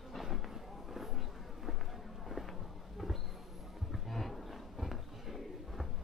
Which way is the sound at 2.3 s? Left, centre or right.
Centre.